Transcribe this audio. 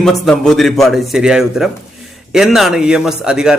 EMS Namboodiripad ശരിയായ ഉത്തരം. എന്നാണ് EMS അധികാര